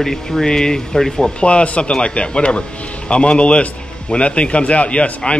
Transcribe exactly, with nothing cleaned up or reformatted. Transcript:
thirty-three, thirty-four plus, something like that, whatever. I'm on the list. When that thing comes out, yes, I'm